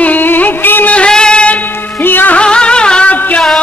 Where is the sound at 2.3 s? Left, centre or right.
Centre.